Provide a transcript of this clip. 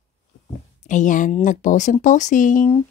Ayan, nagposing-posing.